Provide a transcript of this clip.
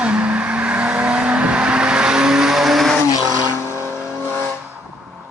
(no speech)